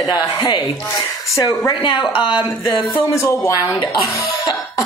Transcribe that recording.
Hey, so right now the film is all wound up.